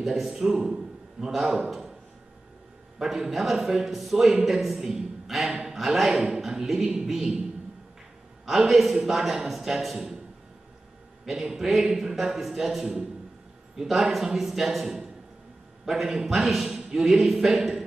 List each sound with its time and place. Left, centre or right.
0.0 s a man's voice: centre
3.0 s a man's voice: centre
8.5 s a man's voice: centre
11.2 s a man's voice: centre